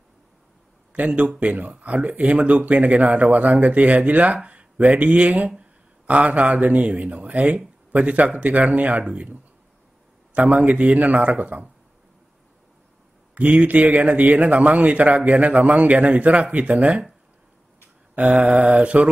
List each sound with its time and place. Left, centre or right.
0.9 s speech: right
10.3 s speech: right
13.3 s speech: right
18.1 s speech: right